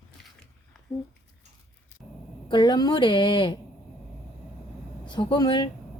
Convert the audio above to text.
끓는 물에 소금을